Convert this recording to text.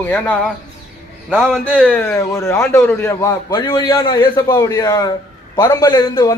ஏன்னா நான் வந்து ஒரு ஆண்டவருடைய வழி வழியா நான் ஏசப்பாவுடைய பரம்பரையிலிருந்து.